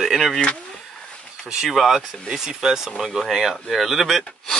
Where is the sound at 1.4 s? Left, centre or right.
Centre.